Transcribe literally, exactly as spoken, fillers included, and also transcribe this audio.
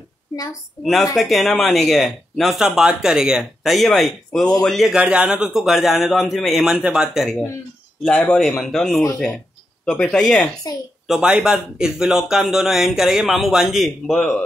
ना उसका कहना मानेंगे, ना उसका बात करेंगे। सही है भाई। वो वो बोलिए घर जाना तो उसको घर जाना, तो हम सिर्फ एमन से बात करेंगे, लाइब और एमन से और नूर से। तो फिर सही है। सही। तो भाई बस इस ब्लॉग का हम दोनों एंड करेंगे। मामू भांजी।